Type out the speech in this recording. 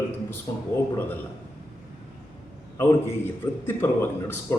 ತುಂಬಿಸ್ಕೊಂಡು ಹೋಗ್ಬಿಡೋದಲ್ಲ, ಅವ್ರಿಗೆ ವೃತ್ತಿಪರವಾಗಿ ನಡೆಸ್ಕೊಳ್ಳೋ.